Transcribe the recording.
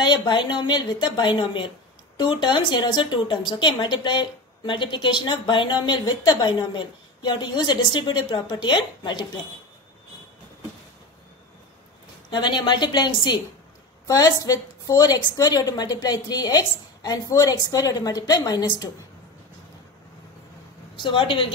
A binomial with a binomial. Two terms, here also two terms. Okay, multiplication of binomial with the binomial. You have to use a distributive property and multiply. Now when you are multiplying, see, first with 4x square you have to multiply 3x, and 4x square you have to multiply minus 2. So what you will